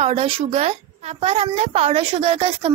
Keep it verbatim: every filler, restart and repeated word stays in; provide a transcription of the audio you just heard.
Powder sugar. यहाँ पर हमने पाउडर शुगर का इस्तेमाल।